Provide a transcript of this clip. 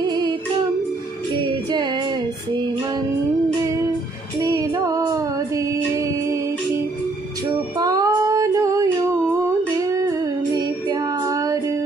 तुम के जैसे मंदिर में लौ दिए की, छुपा लो यूं दिल में प्यार।